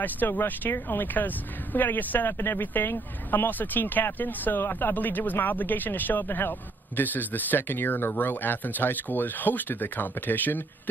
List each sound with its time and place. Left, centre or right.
0.0 s speech: left